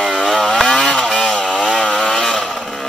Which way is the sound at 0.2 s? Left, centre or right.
Centre.